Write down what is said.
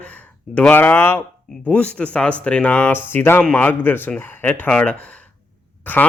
દ્વારા ભૂસ્ત શાસ્ત્રીના સીધા માર્ગદર્શન હેઠળ.